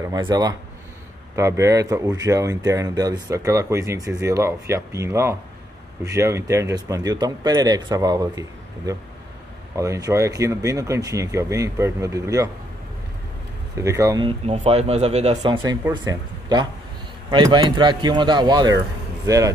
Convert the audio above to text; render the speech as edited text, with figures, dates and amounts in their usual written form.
Mas ela tá aberta, o gel interno dela, aquela coisinha que vocês viram lá, ó, o fiapinho lá, ó. O gel interno já expandiu, tá um perereca essa válvula aqui, entendeu? Olha, a gente olha aqui bem no cantinho aqui, ó, bem perto do meu dedo ali, ó. Você vê que ela não faz mais a vedação 100%, tá? Aí vai entrar aqui uma da Waller, zero.